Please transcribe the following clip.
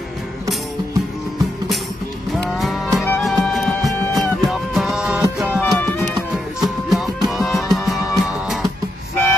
Oldu bunlar? Yapma kardeş, yapma.